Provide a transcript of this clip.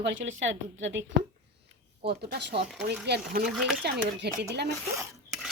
ঘরে চলে এসেছে। আর দুধটা দেখুন কতটা সর পড়ে গিয়ে আর ঘন হয়ে গেছে। আমি এবার ঘেটে দিলাম একটু।